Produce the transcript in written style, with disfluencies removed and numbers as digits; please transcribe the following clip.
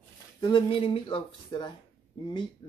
The little mini meatloafs that I